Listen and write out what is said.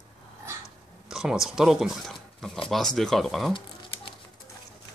高松小太郎くんと書いてある。なんかバースデーカードかな。